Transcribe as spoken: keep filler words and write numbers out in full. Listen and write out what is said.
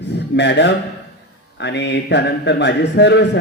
Madam आणि त्यानंतर माझे सर्व.